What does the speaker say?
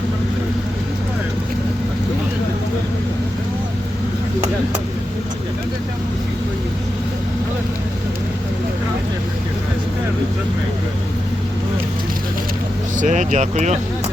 Все, дякую.